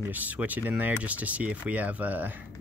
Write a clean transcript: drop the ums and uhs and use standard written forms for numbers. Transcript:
Just switch it in there just to see if we have a